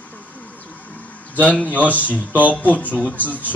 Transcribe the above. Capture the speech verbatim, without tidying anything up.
仍有许多不足之处。